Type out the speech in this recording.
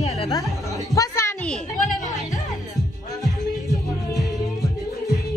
को सानी?